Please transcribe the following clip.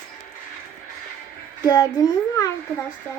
Gördünüz mü arkadaşlar?